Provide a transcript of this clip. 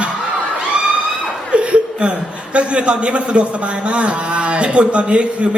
เออก็คือตอนนี้มันสะดวกสบายมาก ใช่ ญี่ปุ่นตอนนี้คือ